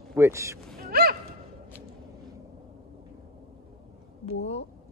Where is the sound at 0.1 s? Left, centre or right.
Centre.